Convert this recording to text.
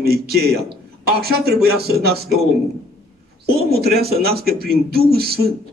E cheia. Așa trebuia să nască omul. Omul trebuia să nască prin Duhul Sfânt.